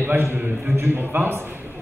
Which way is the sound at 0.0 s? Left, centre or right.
Right.